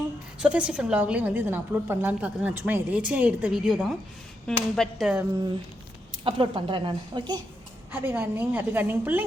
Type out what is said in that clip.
Sofia Stephen வ்ளாக்லேயும் வந்து இதை நான் அப்லோட் பண்ணலான்னு பார்க்குறேன். நான் சும்மா எதேச்சியாக எடுத்த வீடியோ தான், பட் அப்லோட் பண்ணுறேன் நான். Okay, happy gardening, happy gardening. பிள்ளைங்க.